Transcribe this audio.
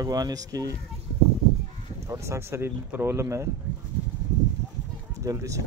भगवान इसकी थोड़ा सा शरीर में प्रॉब्लम है, जल्दी से।